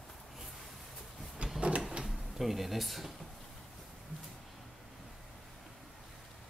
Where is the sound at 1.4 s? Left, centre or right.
Right.